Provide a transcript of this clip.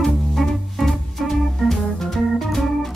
(no speech)